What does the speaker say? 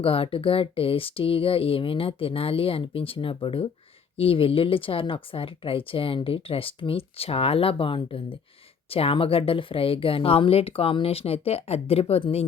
ఘాటుగా టేస్టీగా ఏమైనా తినాలి అనిపించినప్పుడు ఈ వెల్లుల్లి చారును ఒకసారి ట్రై చేయండి. ట్రస్ట్ మీ, చాలా బాగుంటుంది. చామగడ్డలు ఫ్రై కానీ ఆమ్లెట్ కాంబినేషన్ అయితే అద్దరిపోతుంది.